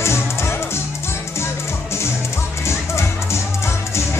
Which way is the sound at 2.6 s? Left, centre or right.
Left.